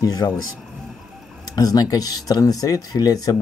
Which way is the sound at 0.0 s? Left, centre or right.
Left.